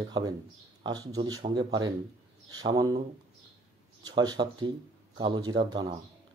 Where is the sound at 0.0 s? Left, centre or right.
Centre.